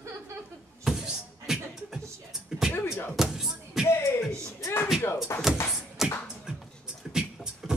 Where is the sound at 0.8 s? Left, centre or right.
Centre.